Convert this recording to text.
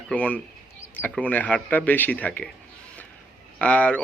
আক্রমণের হারটা বেশি থাকে। আর